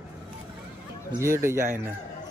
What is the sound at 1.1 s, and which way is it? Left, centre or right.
Speech, centre.